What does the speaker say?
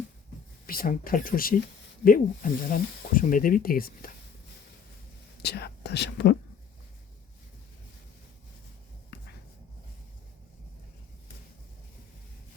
비상 탈출 시 매우 안전한 구조 매듭이 되겠습니다. 자, 다시 한번.